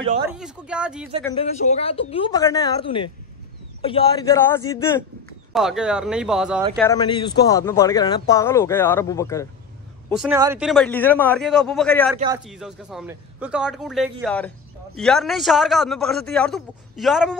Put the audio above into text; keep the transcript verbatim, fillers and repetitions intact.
यार इसको क्या अजीब से गंदे से शौक है, तो क्यों पकड़ना है यार तूने? यार इधर आ जिद आ गया यार, नहीं बाज आ रहा, कह रहा मैंने उसको हाथ में पकड़ के रहना, पागल हो गया यार अबू बकर। उसने यार इतनी बड़ी लीजर मार दिया तो अबू बकर यार क्या चीज़ है उसके सामने, कोई काट कूट लेगी यार। यार नहीं शार्क हाथ में पकड़ सकती यार तू यार अबू।